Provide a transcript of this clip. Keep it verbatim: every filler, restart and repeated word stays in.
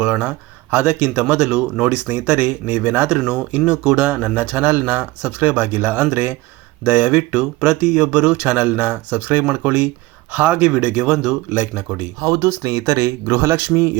ಅದಕ್ಕಿಂತ ಮೊದಲು ನೋಡಿ ಸ್ನೇಹಿತರೆ, ನೀವೇನಾದ್ರೂ ಇನ್ನೂ ಕೂಡ ನನ್ನ ಚಾನಲ್ನ ಸಬ್ಸ್ಕ್ರೈಬ್ ಆಗಿಲ್ಲ ಅಂದರೆ ದಯವಿಟ್ಟು ಪ್ರತಿಯೊಬ್ಬರೂ ಚಾನಲ್ನ ಸಬ್ಸ್ಕ್ರೈಬ್ ಮಾಡ್ಕೊಳ್ಳಿ, ಹಾಗೆ ವಿಡಿಯೋಗೆ ಒಂದು ಲೈಕ್ನ ಕೊಡಿ. ಹೌದು ಸ್ನೇಹಿತರೆ, ಗೃಹಲಕ್ಷ್ಮಿ.